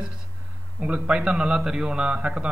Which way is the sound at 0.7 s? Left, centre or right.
Centre.